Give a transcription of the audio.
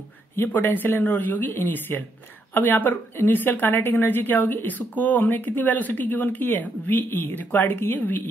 ये potential energy होगी initial. अब यहाँ पर initial kinetic energy क्या होगी, इसको हमने कितनी वेलोसिटी गिवन की है, VE, required की है VE।